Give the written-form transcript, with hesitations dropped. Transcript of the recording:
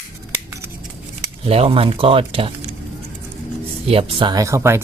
แล้วมันก็จะ เสียบสายเข้าไป